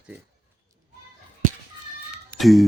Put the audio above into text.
Two.